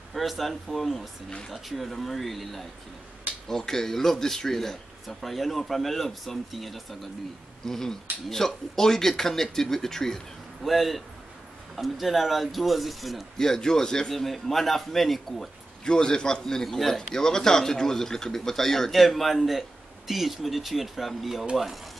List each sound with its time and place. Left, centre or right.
0.1 s speech: centre
3.4 s speech: centre
5.0 s speech: centre
7.6 s speech: centre
10.6 s speech: centre
13.4 s speech: left
14.1 s speech: centre
15.8 s speech: left
16.6 s speech: centre
18.9 s speech: centre